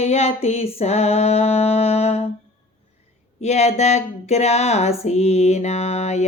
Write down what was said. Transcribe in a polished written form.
స. యదగ్రాసీనాయ.